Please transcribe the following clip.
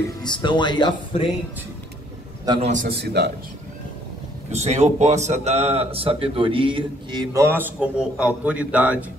Estão aí à frente da nossa cidade. Que o Senhor possa dar sabedoria, que nós, como autoridade,